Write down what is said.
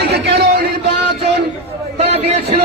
কেন নির্বাচন তারা দিয়েছিল?